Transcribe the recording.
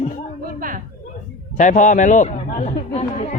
ใช่พ่อไหมลูก